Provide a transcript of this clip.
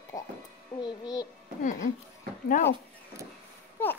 Pet. Baby. Mm-mm. No. Pet.